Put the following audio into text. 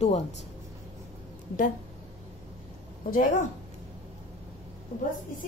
2 answer done हो जाएगा। तो बस इसी।